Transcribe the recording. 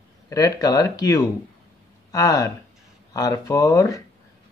Red color Q. R, R for.